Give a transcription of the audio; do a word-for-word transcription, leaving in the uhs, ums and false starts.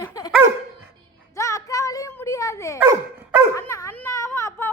Joe, அக்காவாலையும் முடியாது. அண்ணா அண்ணாவும் அப்பா.